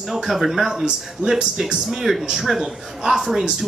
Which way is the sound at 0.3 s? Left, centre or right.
Centre.